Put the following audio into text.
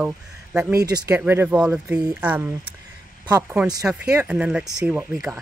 Let me just get rid of all of the popcorn stuff here, and then let's see what we got.